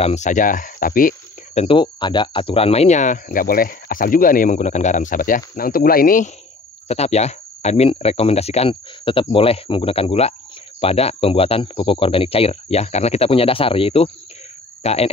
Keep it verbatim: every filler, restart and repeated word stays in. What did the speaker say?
Saja, tapi tentu ada aturan mainnya, nggak boleh asal juga nih menggunakan garam sahabat ya. Nah, untuk gula ini tetap ya, admin rekomendasikan tetap boleh menggunakan gula pada pembuatan pupuk organik cair ya, karena kita punya dasar yaitu K N.